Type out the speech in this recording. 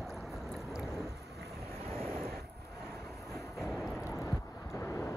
(no speech)